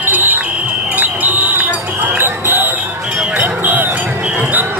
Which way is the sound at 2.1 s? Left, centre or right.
Right.